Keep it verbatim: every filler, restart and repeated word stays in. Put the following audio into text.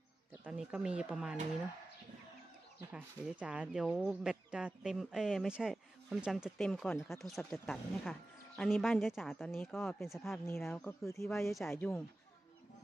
แต่ตอนนี้ก็มีอยู่ประมาณนี้เนาะ นะคะเดี๋ยวยายจ๋าเดี๋ยวแบตจะเต็มเอ้ยไม่ใช่ความจำจะเต็มก่อนนะคะโทรศัพท์จะตัดเนี่ยค่ะ อันนี้บ้านยายจ๋าตอนนี้ก็เป็นสภาพนี้แล้วก็คือที่ว่ายายจ๋ายุ่ง